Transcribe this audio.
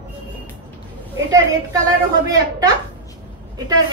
এটা রেড কালারও হবে একটা, এটা।